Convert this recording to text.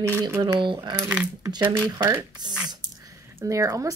Little gemmy hearts, and they are almost